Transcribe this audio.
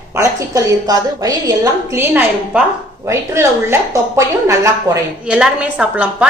மலச்சிக்கல் இருக்காது, வயிறு எல்லாம் கிளீன் ஆயிரும்ப்பா. வயிற்றுல உள்ள தொப்பையும் நல்லா குறையும். எல்லாருமே சாப்பிடலாம்ப்பா.